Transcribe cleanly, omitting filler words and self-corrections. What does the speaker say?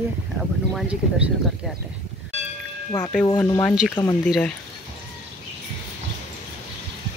अब हनुमान जी के दर्शन करके आते हैं। वहाँ पे वो हनुमान जी का मंदिर है।